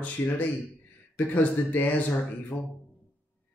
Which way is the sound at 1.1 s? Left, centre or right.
Left.